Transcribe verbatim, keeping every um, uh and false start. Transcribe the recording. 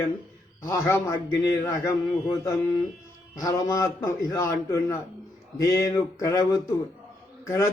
అహం అగ్నిరహం హుతం. పరమాత్మ ఇలా అంటున్నాడు, నేను క్రతువు క్రతు.